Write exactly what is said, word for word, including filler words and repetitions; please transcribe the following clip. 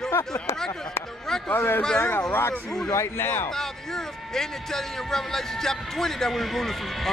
The, the records, the records. My man said I got rock shoes right now. Four thousand years, and they tell you in Revelation chapter twenty that we're ruling for.